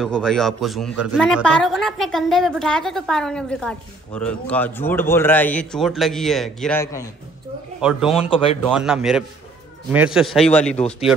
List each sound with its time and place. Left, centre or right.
0.0 s speech: centre
7.8 s speech: centre
8.2 s speech: centre
8.6 s speech: centre